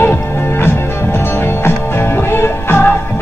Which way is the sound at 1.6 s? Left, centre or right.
Left.